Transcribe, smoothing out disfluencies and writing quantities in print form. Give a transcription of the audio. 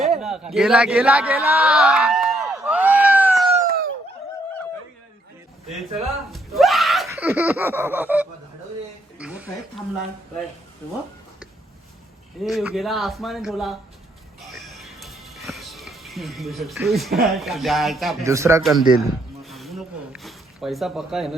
गेला गेला गेला. ए गेला आसमान थोडा. दुसरा कंदील. पैसा पक्का आहे ना.